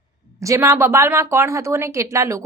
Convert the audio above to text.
જેમાં બબાલમાં કોણ હતું અને કેટલા લોકો.